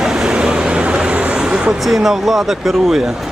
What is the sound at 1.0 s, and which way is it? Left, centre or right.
Vehicle, right.